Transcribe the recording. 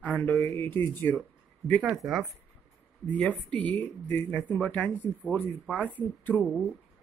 And it is 0 because of the Ft, the nothing but tangential force is passing through.